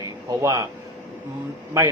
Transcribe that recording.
เพราะว่า ไม่